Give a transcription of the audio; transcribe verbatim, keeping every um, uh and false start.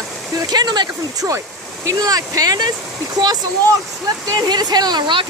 He was a candle maker from Detroit. He didn't like pandas. He crossed a log, slipped in, hit his head on a rock.